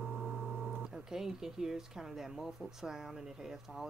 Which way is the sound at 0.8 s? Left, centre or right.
Centre.